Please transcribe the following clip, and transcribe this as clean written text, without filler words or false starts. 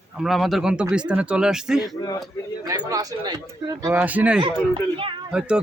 আমরা আমাদের গন্তব্য স্থানে চলে আসছি। ও আসি নাই হয়তো।